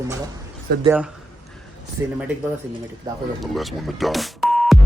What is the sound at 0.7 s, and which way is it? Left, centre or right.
Speech, right.